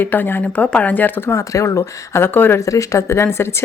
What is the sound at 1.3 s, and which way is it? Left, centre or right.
Speech, left.